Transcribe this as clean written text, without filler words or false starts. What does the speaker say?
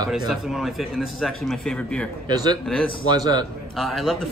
But it's definitely one of my favorite, and this is actually my favorite beer. Is it? It is. Why is that? I love the